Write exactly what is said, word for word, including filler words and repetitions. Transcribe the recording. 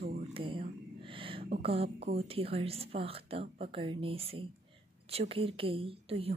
तोड़ गया। उकाब को थी गर्ज़ फ़ाख्ता पकड़ने से, जो गिर गई तो यूँ।